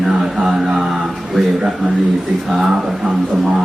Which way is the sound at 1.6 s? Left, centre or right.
Centre.